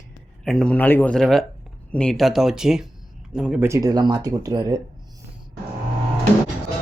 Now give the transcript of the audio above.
2-3 நாளைக்கு ஒரு தடவை நீட்டாக துவைச்சி நமக்கு பெட்ஷீட் இதெல்லாம் மாற்றி கொடுத்துருவாரு.